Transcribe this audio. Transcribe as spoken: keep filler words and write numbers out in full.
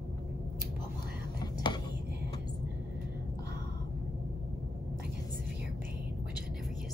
What will happen to me is, um, I get severe pain, which I never used.